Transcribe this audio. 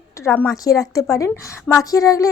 মাখিয়ে রাখতে পারেন। মাখিয়ে রাখলে।